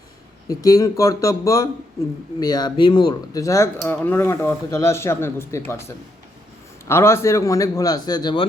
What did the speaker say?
King কর্তব্য বিমূঢ়। তো যাই হোক, অন্যরকম একটা অর্থ চলে আসছে, আপনারা বুঝতেই পারছেন। আরও আছে এরকম অনেক ভুল আছে, যেমন।